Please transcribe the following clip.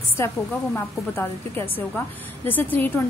Step होगा वो मैं आपको बता देती हूँ कैसे होगा। जैसे 320।